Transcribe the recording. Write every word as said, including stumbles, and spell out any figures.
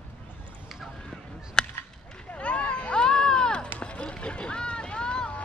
Up!